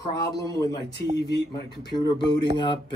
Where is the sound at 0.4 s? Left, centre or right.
Centre.